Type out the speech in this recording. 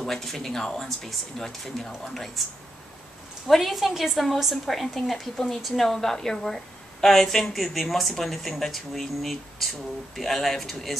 We are defending our own space and we are defending our own rights. What do you think is the most important thing that people need to know about your work? I think the most important thing that we need to be alive to is